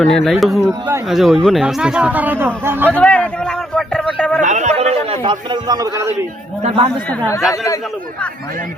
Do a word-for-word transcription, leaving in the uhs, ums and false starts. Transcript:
নাই, আজ হইব না আস্তে আস্তে।